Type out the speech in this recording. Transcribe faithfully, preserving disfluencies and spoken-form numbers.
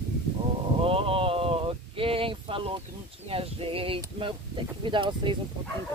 Oh, quem falou que não tinha jeito, mas eu vou ter que virar vocês um pouquinho.